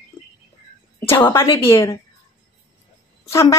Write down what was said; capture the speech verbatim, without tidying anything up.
Jawabannya piye? Sampai.